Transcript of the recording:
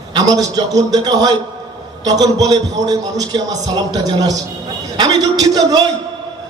আমাদের যখন দেখা হয় তখন বলে ভাঙড়ের মানুষকে আমার সালামটা জানাস। আমি দুঃখিত নই।